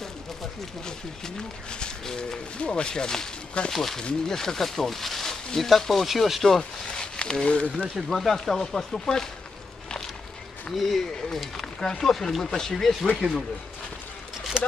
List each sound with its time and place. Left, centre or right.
0.8 s speech: centre
7.0 s a sound: centre
7.9 s speech: centre
10.9 s speech: centre
13.2 s speech: right